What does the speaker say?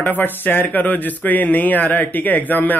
फटाफट शेयर करो जिसको ये नहीं आ रहा है, ठीक है, एग्जाम में।